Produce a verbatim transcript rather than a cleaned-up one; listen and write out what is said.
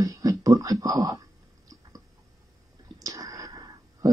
ថ្ងៃពុធ ថ្ងៃព្រហស្បតិ៍។